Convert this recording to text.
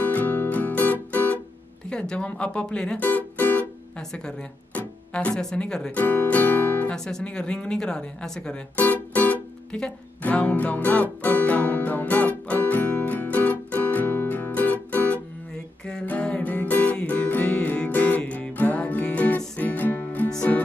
ठीक है। जब हम अप अप ले रहे हैं ऐसे कर रहे हैं, ऐसे ऐसे नहीं कर रहे, ऐसे ऐसे नहीं कर, रिंग नहीं करा रहे हैं, ऐसे कर रहे हैं, ठीक है। Down down up up down down up up. एक लड़की भीगी भागी सी।